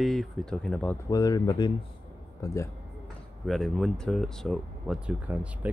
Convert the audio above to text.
If we're talking about weather in Berlin, but yeah, we are in winter, so what you can expect.